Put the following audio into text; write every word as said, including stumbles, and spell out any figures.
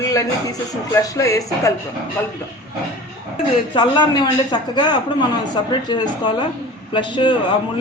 అన్నీ తీసేసిన ఫ్లెష్లో వేసి కలుపుదాం కలుపుదాం. ఇది చల్లారనివ్వండి చక్కగా. అప్పుడు మనం సపరేట్ చేసుకోవాలా ఫ్లెష్ ఆ ముళ్ళు.